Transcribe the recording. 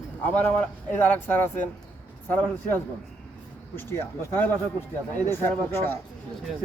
আবার আমার এই আর এক স্যার আছেন, স্যার বাসা সিরাজগঞ্জ, কুষ্টিয়া। স্যারের বাসা কুষ্টিয়া। এই যে স্যারের বাসা।